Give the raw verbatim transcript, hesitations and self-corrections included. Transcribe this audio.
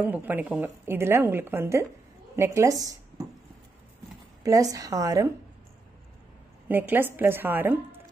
Book பண்ணிக்கோங்க. இதில் உங்களுக்கு வந்து நெக்லஸ் ப்ளஸ் ஹாரம், நெக்லஸ் ப்ளஸ் ஹாரம்.